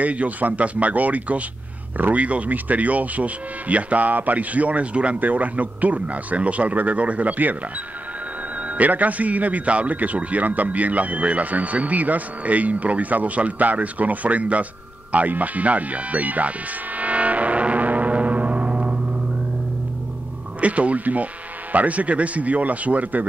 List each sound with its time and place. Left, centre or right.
0.0 s speech: right
8.5 s a man's voice: right
20.6 s speech: right